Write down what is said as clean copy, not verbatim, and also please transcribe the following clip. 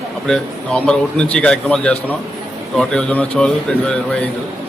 అప్పుడే నవంబర్ 1 నుంచి కార్యక్రమాలు చేస్తున్నాం. రోటరీ యువజనోత్సవాలు 2025.